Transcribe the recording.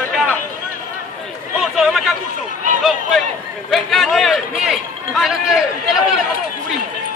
Acá. Curso, dame acá, curso. Dos, juego. Venga, mire, usted lo quiere, nosotros lo cubrimos.